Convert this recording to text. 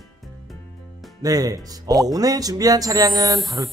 네, 오늘 준비한 차량은 바로